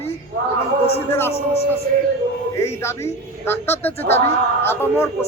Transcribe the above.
এবং দোষীদের আসল শাস্তি, এই দাবি, ডাক্তারদের যে দাবি, আপামর।